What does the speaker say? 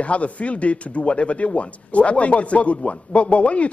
Have a field day to do whatever they want. So I think it's a good one. But when you